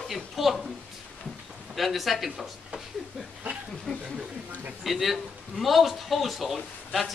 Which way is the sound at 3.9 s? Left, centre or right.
Centre.